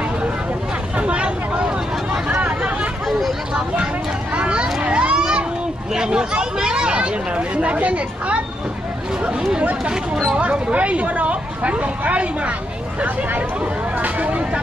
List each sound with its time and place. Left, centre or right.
0.9 s a sound: right
4.4 s a sound: right
5.9 s hubbub: centre
9.2 s speech: centre
10.4 s speech: right
13.9 s vehicle: right